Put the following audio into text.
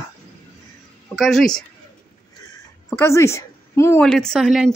Покажись. Покажись. Молится, глянь.